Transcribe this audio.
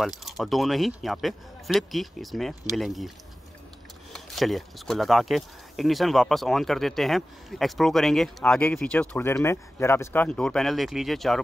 और दोनों ही यहाँ पे फ्लिप की इसमें मिलेंगी। चलिए इसको लगा के इग्निशन वापस ऑन कर देते हैं, एक्सप्लोर करेंगे आगे के फीचर्स थोड़ी देर में। ज़रा आप इसका डोर पैनल देख लीजिए, चारों।